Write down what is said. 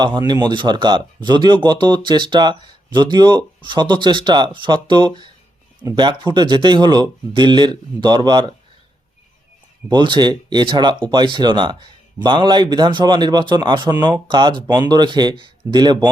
হননি মোদী সরকার। যদিও শত চেষ্টা সত্ত্বেও ব্যাকফুটে যেতেই হলো দিল্লির দরবার বলছে, এছাড়া উপায় ছিল না। বাংলায় বিধানসভা নির্বাচন আসন্ন, কাজ বন্ধ রেখে দিলে।